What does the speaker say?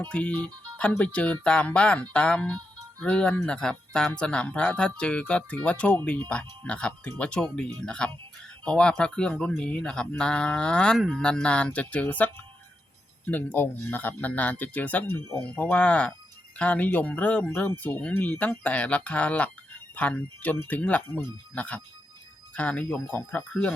ทีท่านไปเจอตามบ้านตามเรือนนะครับ ตามสนามพระถ้าเจอก็ถือว่าโชคดีไปนะครับ ถือว่าโชคดีนะครับ เพราะว่าพระเครื่องรุ่นนี้นะครับ นานนานๆจะเจอสัก หนึ่งองค์นะครับ นานๆจะเจอสักหนึ่งองค์ เพราะว่าค่านิยมเริ่มสูงมีตั้งแต่ราคาหลักพันจนถึงหลักหมื่นนะครับ ค่านิยมของพระเครื่อง